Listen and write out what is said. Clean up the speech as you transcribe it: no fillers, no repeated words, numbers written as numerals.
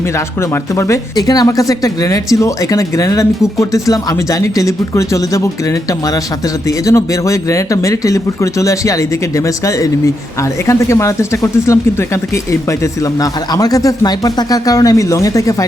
রাশ করে মারতে পারবে। এখানে আমার কাছে একটা গ্রেনেড ছিল, এখানে গ্রেনেড আমি কুক করতেছিলাম। আমি জানি টেলিপোর্ট করে চলে যাবো গ্রেনেডটা মারার সাথে সাথে, এজন্য বের হয়ে গ্রেনেডটা মেরে টেলিপোর্ট করে চলে আসি। আর এদিকে ড্যামেজ খায় এনিমি, আর এখান থেকে মারার চেষ্টা করতেছিলাম কিন্তু এখান থেকে এম পাইতেছিলাম না। আর আমার কাছে স্নাইপার থাকার কারণে আমি লংয়ে থেকে ফাইট।